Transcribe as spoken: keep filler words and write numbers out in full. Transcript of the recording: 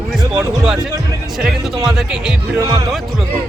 স্পটগুলো আছে, সেটা কিন্তু তোমাদেরকে এই ভিডিওর মাধ্যমে তুলে ধরবো।